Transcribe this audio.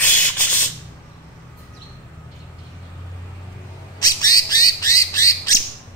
(no speech)